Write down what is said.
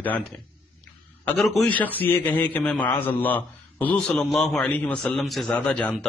बिदअत है। अगर कोई शख्स ये कहे कि मैं मआज़ अल्लाह हुज़ूर सल्लल्लाहु अलैहि वसल्लम से ज़्यादा जानता।